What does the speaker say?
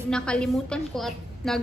Nakalimutan ko at